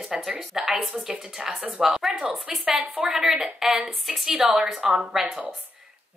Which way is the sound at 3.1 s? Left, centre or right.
Centre.